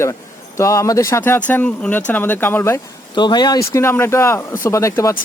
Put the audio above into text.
যাবেন। তো আমাদের সাথে আছেন উনি হচ্ছেন আমাদের কামাল ভাই। তো ভাইয়া, স্ক্রিনে আমরা একটা সোফা দেখতে পাচ্ছি।